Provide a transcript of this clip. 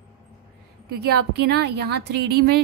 क्योंकि आपकी ना यहाँ 3D में।